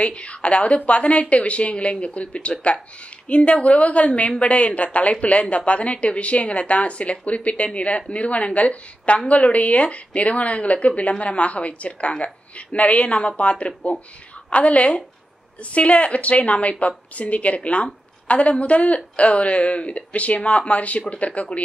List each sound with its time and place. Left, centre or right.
0.0 s a woman's voice: left